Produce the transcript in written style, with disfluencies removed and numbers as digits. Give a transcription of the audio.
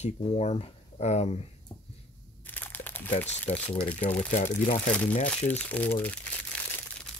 Keep warm. That's the way to go with that. If you don't have any matches or